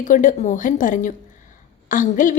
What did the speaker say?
കൊണ്ട് മോഹൻ പറഞ്ഞു, അങ്കിൾ.